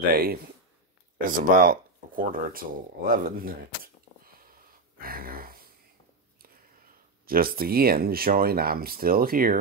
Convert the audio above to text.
Today is about a quarter till 11. Just again showing I'm still here.